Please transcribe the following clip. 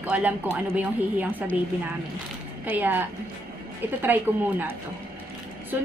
Ko alam kung ano ba yung hihiyang sa baby namin. Kaya, ito try ko muna to. So,